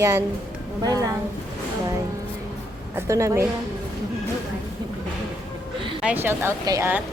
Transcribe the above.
Yan. Bye lang. Bye. Ato na mi. Ay, shout out kay At.